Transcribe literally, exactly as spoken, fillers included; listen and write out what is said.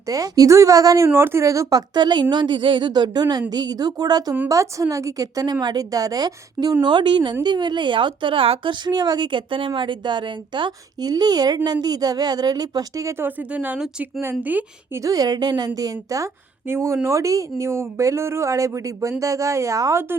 ಇದು ಇವಾಗ ನೀವು ನೋಡ್ತಿರೋದು ಪಕ್ಕದಲ್ಲೇ ಇನ್ನೊಂದಿದೆ, ಇದು ದೊಡ್ಡ ನಂದಿ. ಇದು ಕೂಡ ತುಂಬಾ ಚೆನ್ನಾಗಿ ಕೆತ್ತನೆ ಮಾಡಿದ್ದಾರೆ. ನೀವು ನೋಡಿ ನಂದಿ ಮೇಲೆ ಯಾವ ತರ ಆಕರ್ಷಣೀಯವಾಗಿ ಕೆತ್ತನೆ ಮಾಡಿದ್ದಾರೆ ಅಂತ. ಇಲ್ಲಿ ಎರಡು ನಂದಿ ಇದಾವೆ. ಅದರಲ್ಲಿ ಫಸ್ಟಿಗೆ ತೋರಿಸಿದ್ದು ನಾನು ಚಿಕ್ಕ ನಂದಿ, ಇದು ಎರಡನೇ ನಂದಿ ಅಂತ. ನೀವು ನೋಡಿ, ನೀವು ಬೇಲೂರು ಹಳೆಬೀಡಿಗೆ ಬಂದಾಗ ಯಾವುದು.